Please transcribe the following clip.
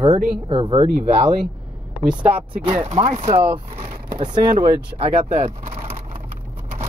Verde or Verde Valley. We stopped to get myself a sandwich. I got that.